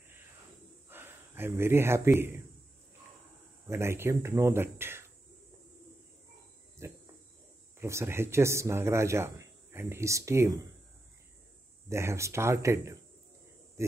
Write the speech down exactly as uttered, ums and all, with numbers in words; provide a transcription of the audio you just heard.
I am very happy when I came to know that, that Professor H S Nagaraja and his team, they have started.